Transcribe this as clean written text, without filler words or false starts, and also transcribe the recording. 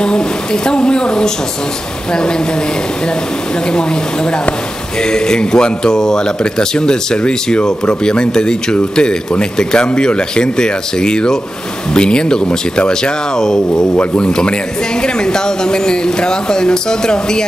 Estamos muy orgullosos realmente de lo que hemos logrado. En cuanto a la prestación del servicio propiamente dicho de ustedes, con este cambio la gente ha seguido viniendo como si estaba ya o hubo algún inconveniente. Se ha incrementado también el trabajo de nosotros día.